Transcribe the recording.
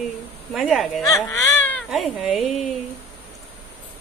मजा आ गया। हाय हाय।